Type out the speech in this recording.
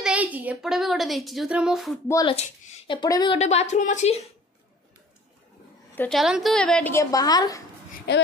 ଦେଇଛି, ଏପଟେ ବି ଗୋଟେ ଦେଇଛି, ଯେଉଁଥିରେ ମୋ ଫୁଟବଲ୍ ଅଛି। ଏପଟେ ବି ଗୋଟେ ବାଥରୁମ୍ ଅଛି। ତ ଚାଲନ୍ତୁ ଏବେ ଟିକେ ବାହାର। ଏବେ।